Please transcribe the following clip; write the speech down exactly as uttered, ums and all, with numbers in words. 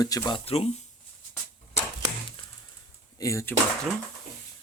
হচ্ছে বাথরুম, এই হচ্ছে বাথরুম।